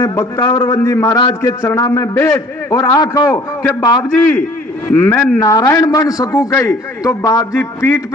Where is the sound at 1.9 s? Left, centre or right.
Left.